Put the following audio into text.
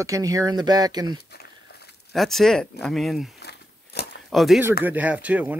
In here in the back, and that's it. I mean, oh, these are good to have too.